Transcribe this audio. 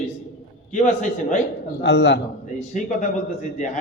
কে বাঁচাইছেন ভাই? আল্লাহ। এই সেই কথা বলতেছে যে।